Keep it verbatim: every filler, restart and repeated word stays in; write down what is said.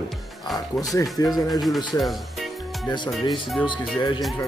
Ah, com certeza, né, Júlio César? Dessa vez, se Deus quiser, a gente vai.